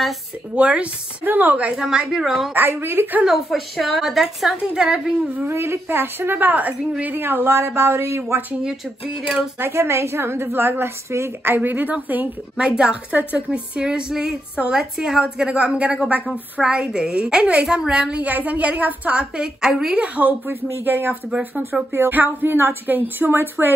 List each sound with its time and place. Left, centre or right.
0.6 s a woman's voice: right
1.8 s a woman's voice: centre
2.7 s a woman's voice: right
3.3 s a woman's voice: centre
5.5 s a woman's voice: right
7.2 s a woman's voice: right
9.6 s a woman's voice: right
11.4 s a woman's voice: right
12.5 s a woman's voice: centre
18.2 s a woman's voice: right; by 20.0 s centre
20.0 s a woman's voice: right